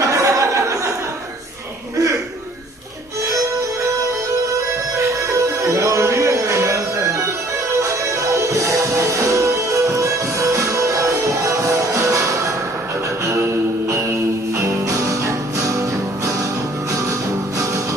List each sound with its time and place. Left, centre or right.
0.0 s a sound: right
5.3 s music: right
8.2 s music: right